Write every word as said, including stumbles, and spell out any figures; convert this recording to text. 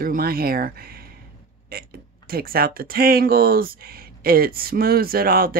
Through my hair. It takes out the tangles. It smooths it all